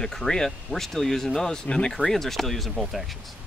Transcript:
Korea, we're still using those, and the Koreans are still using bolt actions.